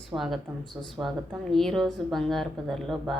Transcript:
స్వాగతం, సుస్వాగతం. ఈరోజు బంగారపు ధరలో.